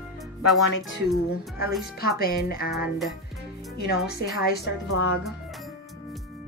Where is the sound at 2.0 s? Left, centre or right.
Left.